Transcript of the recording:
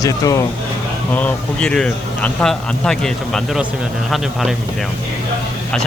이제 또 고기를 안 타게 좀 만들었으면 하는 바람인데요. 다시.